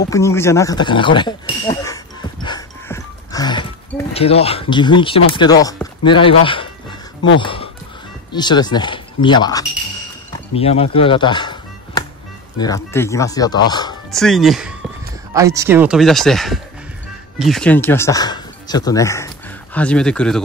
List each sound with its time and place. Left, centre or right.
0.1 s speech: centre
2.4 s music: centre
6.1 s speech: centre
14.1 s speech: centre